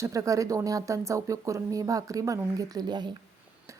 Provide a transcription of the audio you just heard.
अशा प्रकारे दोन्ही हातांचा उपयोग करून मी ही भाकरी बनवून घेतलेली आहे.